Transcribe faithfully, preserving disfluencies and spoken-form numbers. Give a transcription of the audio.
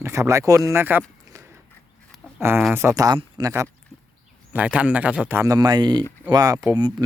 นะครับหลายคนนะครับ อาสอบถามนะครับ หลายท่านนะครับ สอบถามทำไมว่าผม